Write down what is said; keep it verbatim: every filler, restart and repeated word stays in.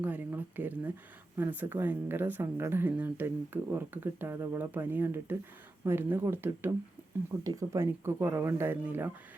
കാര്യങ്ങളൊക്കെ ആയിരുന്നു. മനസ്സൊക്കെ ഭയങ്കര സങ്കടമായിരുന്നു കേട്ടോ എനിക്ക് ഉറക്കം കിട്ടാതെ അവളെ പനി കണ്ടിട്ട്. മരുന്ന് കൊടുത്തിട്ടും കുട്ടിക്ക് പനിക്ക് കുറവുണ്ടായിരുന്നില്ല.